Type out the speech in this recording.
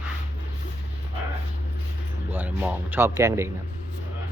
บัวมองชอบแกล้งเด็กนะครับ